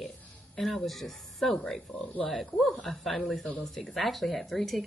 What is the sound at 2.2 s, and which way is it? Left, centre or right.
Speech, centre.